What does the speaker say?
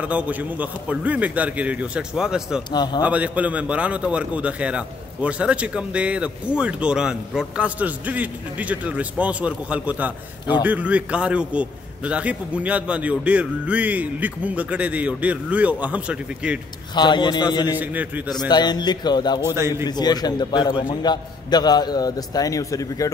دا وکړو چې مونږ ښه په لوی مقدار کې ریډیو سیټس واغسته، هغه د خپلو ممبرانو ته ورکو. د خیره ورسره چې کوم دی د کووډ دوران براډکاسټرز ډیجیټل ریسپانس ورکو خلکو ته، یو ډیر لوی کار یې وکړو. نو د هغې په بنیاد باندې یو ډیر لوی لیک مونږ کړی دی، یو ډیر لوی او اهم سرټیفیکیټ زموږ ستاسو د سیګنیټري ترمنځ. ستاین لیک، د هغو د اپریسیشن دپاره به مونږ دغه د ستاینې یو سرټیفیکیټ.